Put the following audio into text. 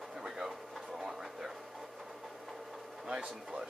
There we go. That's what I want right there. Nice and flush.